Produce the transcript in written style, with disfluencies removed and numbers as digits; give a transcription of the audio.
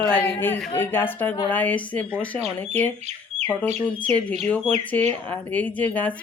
লাগে। এই গাছটার গোড়ায় এসে বসে অনেকে ফটো তুলছে, ভিডিও করছে। আর এই যে গাছ।